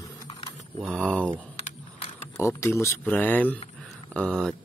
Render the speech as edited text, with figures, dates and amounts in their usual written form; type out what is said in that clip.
Wow, Optimus Prime.